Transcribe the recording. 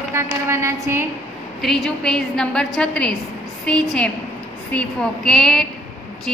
કરવાના છે. ત્રીજું page number 36, C છે. C for cat. G.